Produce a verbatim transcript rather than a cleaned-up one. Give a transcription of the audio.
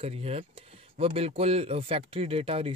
करी हैं वो बिल्कुल फैक्ट्री डेटा।